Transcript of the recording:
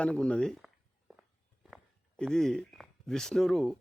ఉన్నది. ఇది విస్నూరు.